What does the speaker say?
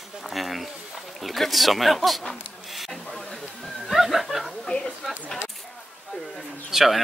And look at some elks. So, and